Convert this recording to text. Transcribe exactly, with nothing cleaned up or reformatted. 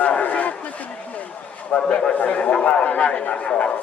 ว่าจะไปทำหัวไพ่